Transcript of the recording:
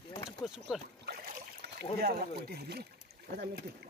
চুপ কর, চুপ কর। ইয়া আল্লাহ, কইতে হেবি রে। এটা আমি দে।